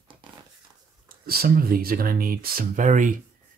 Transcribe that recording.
Some of these are going to need some very